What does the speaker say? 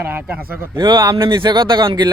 হাসা কথা। ইয়ো, আপনি মিছে কথা কন কি?